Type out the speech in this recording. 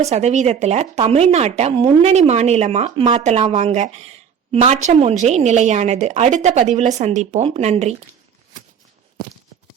சதவீதத்துல தமிழ்நாட்டை முன்னணி மாநிலமா மாத்தலாம் வாங்க. மாற்றம் ஒன்றே நிலையானது. அடுத்த பதிவுல சந்திப்போம். நன்றி.